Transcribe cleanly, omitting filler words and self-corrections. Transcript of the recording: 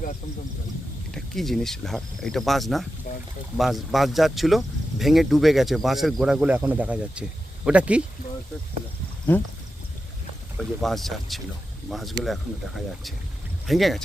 এটা কি জিনিস ধার? এটা বাস না? বাস, বাস যাচ্ছিল, ভেঙে ডুবে গেছে। বাসের গোড়াগুলো এখনো দেখা যাচ্ছে। ওটা কি? ওই যে বাস যাচ্ছিল, বাসগুলো এখনো দেখা যাচ্ছে, ভেঙে গেছে।